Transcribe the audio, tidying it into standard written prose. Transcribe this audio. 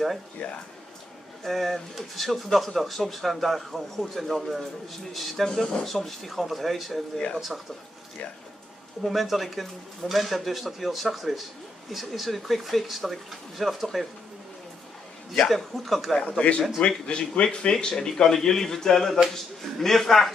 Jij? Ja. En het verschilt van dag tot dag. Soms gaan dagen gewoon goed en dan is je stem er. Soms is die gewoon wat hees en wat zachter. Op het moment dat ik een moment heb dus dat hij wat zachter is, is er een quick fix dat ik mezelf toch even die stem goed kan krijgen op dat moment? Er is een quick fix en die kan ik jullie vertellen. Dat is, meneer vraagt.